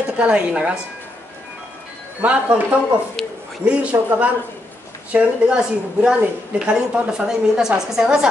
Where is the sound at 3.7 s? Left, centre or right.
Centre.